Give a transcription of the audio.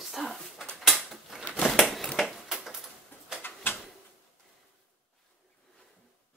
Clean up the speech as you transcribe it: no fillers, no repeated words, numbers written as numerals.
Stop.